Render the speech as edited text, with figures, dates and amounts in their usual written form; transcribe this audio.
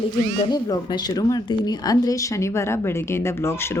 ಬೆಳಗ್ಗೆಯಿಂದಲೇ ವ್ಲಾಗ್ನ ಶುರು ಮಾಡ್ತಿದ್ದೀನಿ. ಅಂದರೆ ಶನಿವಾರ ಬೆಳಗ್ಗೆಯಿಂದ ವ್ಲಾಗ್ ಶುರು.